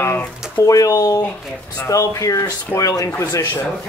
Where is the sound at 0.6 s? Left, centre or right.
Left.